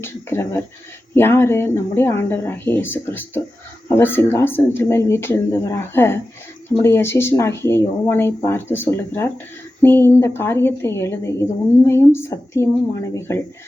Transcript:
வீற்றிருக்கிறவர் யார்? நம்முடைய ஆண்டவராகிய இயேசு கிறிஸ்து. அவர் சிங்காசனத்தின் மேல் வீற்றிருந்தவராக தம்முடைய சீஷனாகிய யோவானை பார்த்து சொல்லுகிறார், நீ இந்த காரியத்தை எழுது, இது உண்மையும் சத்தியமுமானவைகள்.